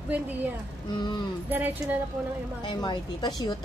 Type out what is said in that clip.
Buendia. Diretso na na po ng MRT. MRT. Tapos U.